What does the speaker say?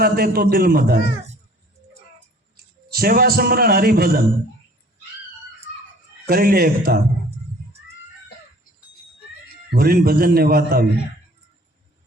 તે તો દિલ મધાર. સેવા સમરણ હરિભજન કરી લે એકતા. વરીન ભજન ને વાત આવી.